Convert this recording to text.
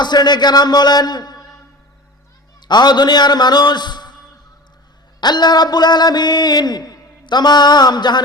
মুফাসসিরিনে কেরাম বলেন, দুনিয়ার মানুষ, আল্লাহ রাব্বুল আলামিন তামাম জাহান।